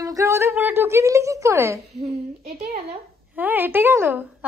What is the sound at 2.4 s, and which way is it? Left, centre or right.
Speech, right.